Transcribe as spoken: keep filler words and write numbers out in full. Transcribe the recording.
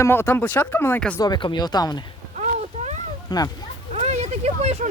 Там площадка маленька з домиком є, отам вони. А, отам? Не. А, я таки хочу, що.